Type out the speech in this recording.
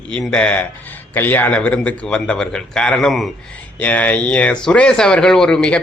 இந்த கல்யாண விருந்துக்கு வந்தவர்கள். காரணம், சுரேஷ் அவர்கள் ஒரு மிக